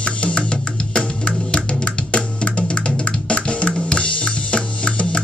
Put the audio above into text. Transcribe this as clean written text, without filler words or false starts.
(no speech)